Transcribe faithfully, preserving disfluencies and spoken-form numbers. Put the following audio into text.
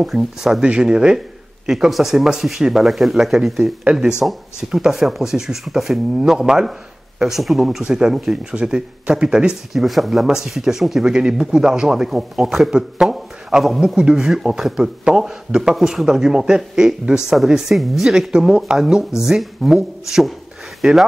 Une, ça a dégénéré, et comme ça s'est massifié, bah, la, la qualité, elle descend. C'est tout à fait un processus tout à fait normal, euh, surtout dans notre société à nous, qui est une société capitaliste, qui veut faire de la massification, qui veut gagner beaucoup d'argent avec en, en très peu de temps, avoir beaucoup de vues en très peu de temps, de ne pas construire d'argumentaire et de s'adresser directement à nos émotions. Et là,